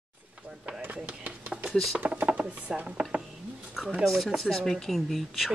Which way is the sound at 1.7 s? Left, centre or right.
Centre.